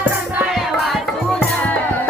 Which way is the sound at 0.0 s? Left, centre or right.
Centre.